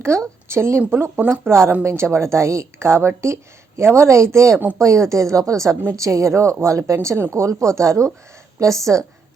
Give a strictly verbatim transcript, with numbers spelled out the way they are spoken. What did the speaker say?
చెల్లింపులు పునఃప్రారంభించబడతాయి. కాబట్టి ఎవరైతే ముప్పైవ తేదీ లోపల సబ్మిట్ చేయరో వాళ్ళు పెన్షన్లు కోల్పోతారు. ప్లస్.